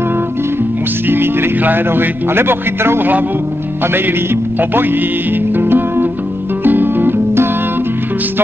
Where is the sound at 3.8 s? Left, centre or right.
Right.